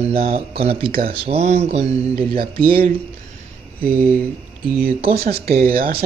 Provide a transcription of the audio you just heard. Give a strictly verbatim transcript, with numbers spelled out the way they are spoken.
La, con la picazón, con la piel eh, y cosas que hacen.